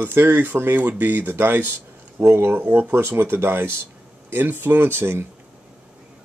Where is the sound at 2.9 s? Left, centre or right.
Right.